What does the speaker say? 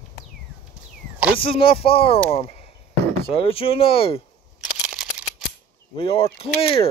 This is my firearm, so that you'll know, we are clear.